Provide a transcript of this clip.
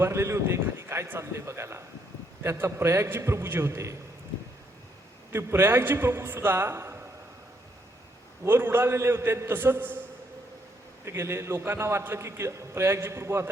उभारलेले होते खाली काय चाललंय बघायला. त्यातला प्रयागजी प्रभू जे होते ते प्रयागजी प्रभू सुद्धा वर उडालेले होते, तसंच ते गेले. लोकांना वाटलं की प्रयागजी प्रभू आता.